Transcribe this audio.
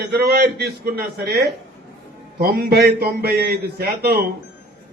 Reservoir తీసుకున్నా సరే 90-95%.